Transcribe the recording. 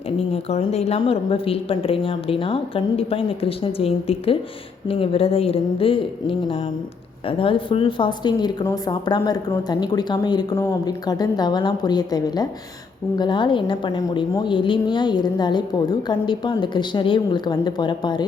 நீங்கள் குழந்தை இல்லாமல் ரொம்ப ஃபீல் பண்ணுறீங்க அப்படின்னா கண்டிப்பாக இந்த கிருஷ்ண ஜெயந்திக்கு நீங்கள் விரதம் இருந்து நீங்கள் அதாவது ஃபுல் ஃபாஸ்டிங் இருக்கணும், சாப்பிடாம இருக்கணும், தண்ணி குடிக்காமல் இருக்கணும் அப்படின்னு கடும் தவம்லாம் புரிய தேவையில்லை. உங்களால் என்ன பண்ண முடியுமோ எளிமையாக இருந்தாலே போதும். கண்டிப்பாக அந்த கிருஷ்ணரே உங்களுக்கு வந்து பிறப்பார்.